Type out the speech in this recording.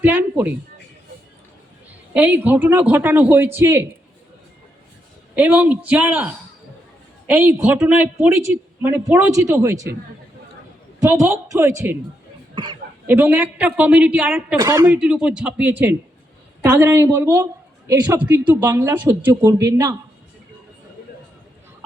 Plan করে এই ঘটনা ঘটানো হয়েছে এবং যারা এই ঘটনায় পরিচিত, মানে পরিচিত হয়েছেন, প্রভোক্ট হয়েছেন এবং একটা কমিউনিটি আর একটা কমিউনিটির উপর ঝাঁপিয়েছেন, তাদের আমি বলবো, এসব কিন্তু বাংলা সহ্য করবেন না।